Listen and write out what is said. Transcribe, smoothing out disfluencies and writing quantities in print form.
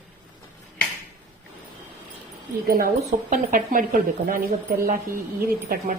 ಈಗ ನಾವು ಸೊಪ್ಪನ್ನು ಕಟ್ ಮಾಡಿಕೊಳ್ಬೇಕು. ನಾನು ಇವತ್ತೆಲ್ಲ ಈ ರೀತಿ ಕಟ್.